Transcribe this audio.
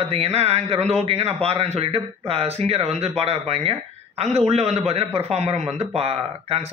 பார்த்தீங்கன்னா ஆங்கர் வந்து ஓகேங்க நான் பாடுறேன்னு சொல்லிட்டு சிங்கரை வந்து பாட வைப்பாங்க. அங்கே உள்ளே வந்து பார்த்தீங்கன்னா பெர்ஃபார்மரும் வந்து டான்ஸ்.